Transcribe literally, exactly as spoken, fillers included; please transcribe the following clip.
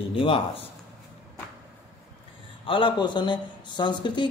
श्रीनिवास। अगला क्वेश्चन है, संस्कृति।